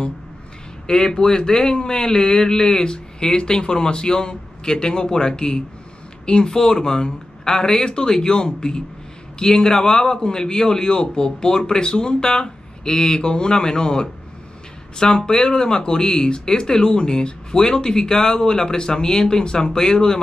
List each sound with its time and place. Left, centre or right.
0.8 s speech: left